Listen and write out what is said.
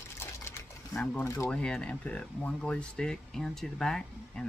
And I'm going to go ahead and put one glue stick into the back and